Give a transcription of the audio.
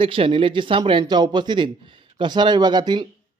अध्यक्ष निलेशजी सांबरे यांच्या उपस्थितीत कसारा विभागातील.